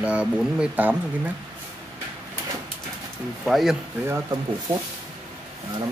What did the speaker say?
Là 48 cm. Thì khóa yên với tâm cổ phốt.